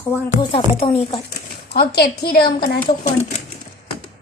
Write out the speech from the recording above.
ขอวางโทรศัพท์ไว้ตรงนี้ก่อน ขอเก็บที่เดิมก่อนนะทุกคน